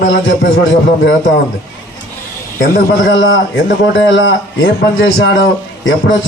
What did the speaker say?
అని చెప్పేసి కూడా చెప్పడం జరుగుతూ ఉంది. ఎందుకు బతకాలా, ఎందుకు ఓటేయాలా, ఏం పని చేశాడు, ఎప్పుడు.